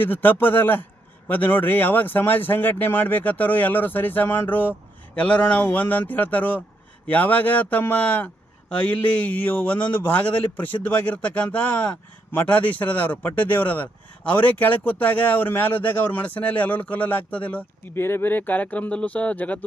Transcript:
ಇದು ತಪ್ಪದಲ್ಲ. ಮತ್ತು ನೋಡಿರಿ, ಯಾವಾಗ ಸಮಾಜ ಸಂಘಟನೆ ಮಾಡ್ಬೇಕತ್ತಾರೋ ಎಲ್ಲರೂ ಸರಿ ಸಮಾನರು, ಎಲ್ಲರೂ ನಾವು ಒಂದಂತ ಹೇಳ್ತಾರೋ. ಯಾವಾಗ ತಮ್ಮ ಇಲ್ಲಿ ಈ ಒಂದೊಂದು ಭಾಗದಲ್ಲಿ ಪ್ರಸಿದ್ಧವಾಗಿರ್ತಕ್ಕಂಥ ಮಠಾಧೀಶರದಾರು, ಪಟ್ಟದೇವ್ರದಾರ, ಅವರೇ ಕೆಳಗೆ ಕೂತಾಗ ಅವ್ರ ಮ್ಯಾಲೆ ಹೋದಾಗ ಅವ್ರ ಮನಸ್ಸಿನಲ್ಲಿ ಅಲ್ಲೋಲ ಕಲ್ಲೋಲ ಆಗ್ತದಿಲ್ಲೋ. ಈ ಬೇರೆ ಬೇರೆ ಕಾರ್ಯಕ್ರಮದಲ್ಲೂ ಸಹ ಜಗತ್ತು.